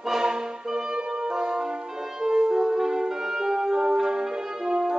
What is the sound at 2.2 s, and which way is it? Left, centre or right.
French horn, centre.